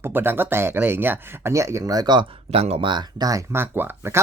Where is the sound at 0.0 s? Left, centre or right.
Right.